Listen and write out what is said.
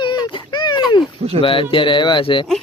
ભાઈ અત્યારે આવ્યા છે.